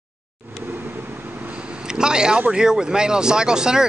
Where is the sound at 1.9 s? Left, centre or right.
Centre.